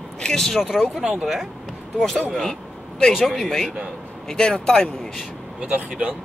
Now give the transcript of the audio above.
Gisteren zat er ook een ander, hè? Toen was het ook niet. Deze ook niet mee. Inderdaad. Ik denk dat het timing is. Wat dacht je dan?